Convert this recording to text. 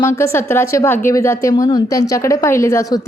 17चे भाग्यविधाते म्हणून त्यांच्याकडे पाहिले जात होते.